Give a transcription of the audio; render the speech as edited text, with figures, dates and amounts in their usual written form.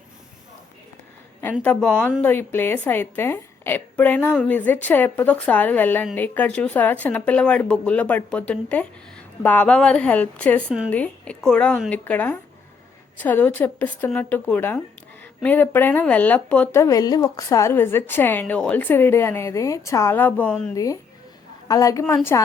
ఎంత బాగుందో ఈ ప్లేస్ అయితే. ఎప్పుడైనా విజిట్ చేయకపోతే ఒకసారి వెళ్ళండి. ఇక్కడ చూసారా, చిన్నపిల్లవాడి బొగ్గుల్లో పడిపోతుంటే బాబా వారు హెల్ప్ చేసింది కూడా ఉంది ఇక్కడ. చదువు చెప్పిస్తున్నట్టు కూడా. మీరు ఎప్పుడైనా వెళ్ళకపోతే వెళ్ళి ఒకసారి విజిట్ చేయండి. ఓల్డ్ షిరిడి అనేది చాలా బాగుంది. అలాగే మన ఛానల్.